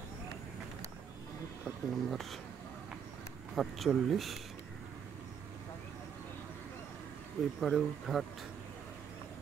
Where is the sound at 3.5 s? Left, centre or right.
Centre.